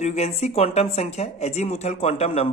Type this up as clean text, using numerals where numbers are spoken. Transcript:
Frequency quantum संख्या, azimuthal quantum number.